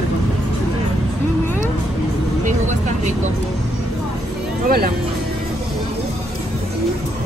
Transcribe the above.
Sí, jugo está rico. ¿No, verdad?